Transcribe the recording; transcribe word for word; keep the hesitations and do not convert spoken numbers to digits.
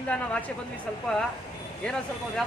ನಾವು ಆಚೆ ಬಂದ್ವಿ, ಸ್ವಲ್ಪ ಏನೋ ಸ್ವಲ್ಪ.